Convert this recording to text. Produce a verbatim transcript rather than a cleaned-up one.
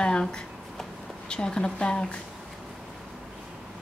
Back. Check the back.